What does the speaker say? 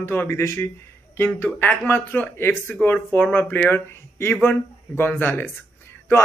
বিদেশি কিন্তু একমাত্র এফসি গোয়ার ফর্মার প্লেয়ার ইভান গঞ্জালেস। তো।